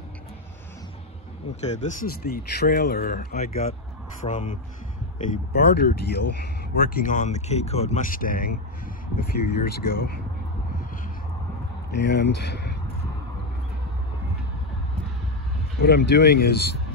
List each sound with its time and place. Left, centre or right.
1.6 s speech: left
9.6 s speech: left
11.9 s speech: left
15.8 s speech: left